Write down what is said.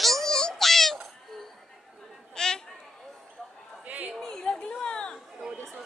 Sini lah keluar.